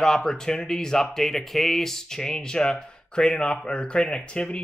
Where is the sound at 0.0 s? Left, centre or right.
Centre.